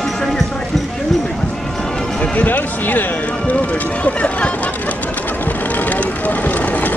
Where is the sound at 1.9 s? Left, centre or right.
Left.